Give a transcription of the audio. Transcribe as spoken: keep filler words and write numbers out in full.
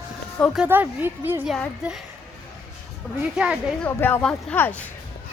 O kadar büyük bir yerde. Büyük yerdeyiz, o bir avantaj.